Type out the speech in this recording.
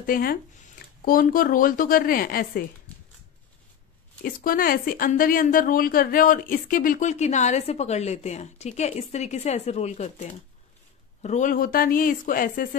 हैं कोन को रोल तो कर रहे हैं ऐसे, इसको ना ऐसे अंदर ही अंदर रोल कर रहे हैं और इसके बिल्कुल किनारे से पकड़ लेते हैं, ठीक है। इस तरीके से ऐसे रोल करते हैं, रोल होता नहीं है, इसको ऐसे ऐसे।